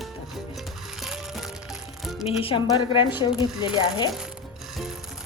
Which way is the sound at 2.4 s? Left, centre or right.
Centre.